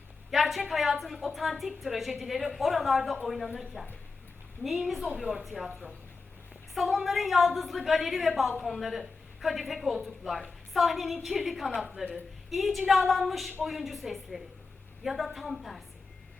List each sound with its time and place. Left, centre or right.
0.3 s a sound: centre
0.6 s a woman's voice: centre
6.7 s a woman's voice: centre